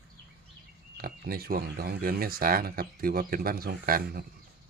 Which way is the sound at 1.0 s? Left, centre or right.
Right.